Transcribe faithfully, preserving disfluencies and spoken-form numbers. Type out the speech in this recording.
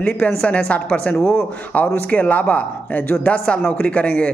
Pension है साठ percent वो, और उसके अलावा जो दस साल नौकरी करेंगे।